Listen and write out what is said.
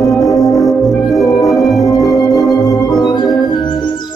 (no speech)